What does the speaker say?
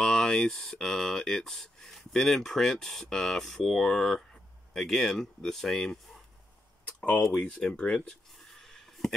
Wise, it's been in print for, again, the same, always in print.